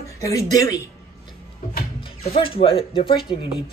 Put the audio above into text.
So let's do it. The first thing you need.